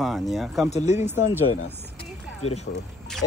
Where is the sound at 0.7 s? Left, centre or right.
Centre.